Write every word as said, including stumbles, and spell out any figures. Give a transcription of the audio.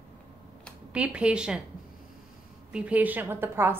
Be patient. Be patient with the process.